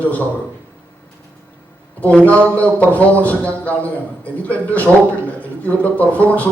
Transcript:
Sir. അപ്പോൾ ഒരാളുടെ performance ഞാൻ കാണുകയാണ്. എനിക്ക് എന്റെ ഷോട്ടില്ല, എനിക്ക് ഇവരുടെ പെർഫോമൻസ്.